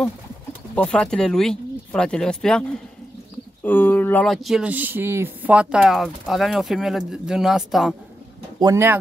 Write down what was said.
Pe fratele lui, fratele ăstuia, l-a luat el și fata, aveam eu o femeie din asta, o neagră.